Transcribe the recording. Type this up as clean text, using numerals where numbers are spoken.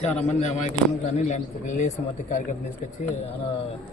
చాలా మంది అమాయకులను కానీ లేకపోతే తెలుగుదేశం పార్టీ కార్యకర్తలు తీసుకొచ్చి.